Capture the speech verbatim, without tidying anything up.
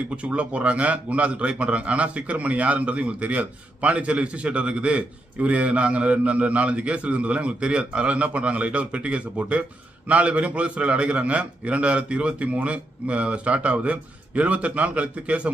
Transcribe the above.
பிடிச்சி உள்ள போடுறாங்க, குண்டாதுக்கு ட்ரை பண்றாங்க. ஆனா ஸ்டிக்கர் மணி யாருன்றது இவங்களுக்கு தெரியாது. பாண்டிச்சேரியில் ஹிஸ்டரி ஷீட்டர் இருக்குது, இவர் நாங்க ரெண்டு, நாலஞ்சு கேஸ் இருக்குன்றதெல்லாம் இவங்களுக்கு தெரியாது. அதனால என்ன பண்றாங்க, லைட்டா ஒரு பெட்டி கேஸை போட்டு நாலு பேரையும் போலீஸ் சிறையில் அடைக்கிறாங்க. இரண்டாயிரத்தி இருபத்தி மூணு ஸ்டார்ட் ஆகுது. எழுபத்தெட்டு நாள் கழித்து கேஸை.